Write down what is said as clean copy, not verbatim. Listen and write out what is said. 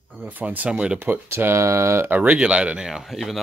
I've got to find somewhere to put a regulator now, even though